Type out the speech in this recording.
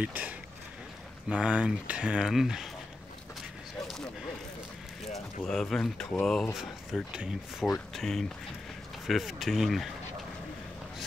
8, 9, 10, 11, 12, 13, 14, 15,